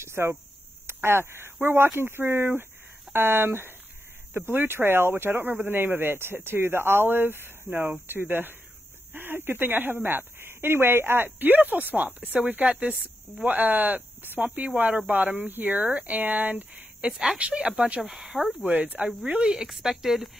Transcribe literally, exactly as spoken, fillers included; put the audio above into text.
So uh, we're walking through um, the blue trail, which I don't remember the name of it, to the olive, no, to the, good thing I have a map. Anyway, uh, beautiful swamp. So we've got this uh, swampy water bottom here, and it's actually a bunch of hardwoods. I really expected